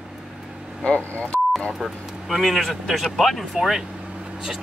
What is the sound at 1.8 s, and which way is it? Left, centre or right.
Speech, centre.